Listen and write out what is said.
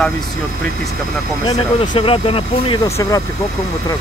Zavisi od pritiska na kome se radi. Ne, nego da se vrati, da napuni i da se vrati, koliko mu treba.